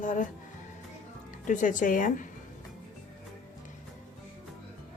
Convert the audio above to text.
Düzəcəyəm.